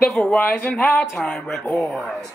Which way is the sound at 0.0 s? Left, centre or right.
Left.